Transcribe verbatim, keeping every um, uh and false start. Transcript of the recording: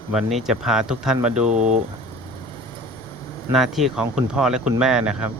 วันนี้จะพาทุกท่านมาดู หน้าที่ของคุณพ่อและคุณแม่นะครับ